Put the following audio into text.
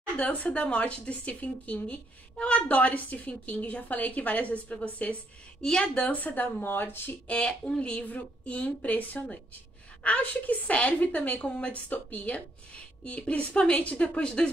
A Dança da Morte, do Stephen King. Eu adoro Stephen King, já falei aqui várias vezes pra vocês. E A Dança da Morte é um livro impressionante. Acho que serve também como uma distopia, e principalmente depois de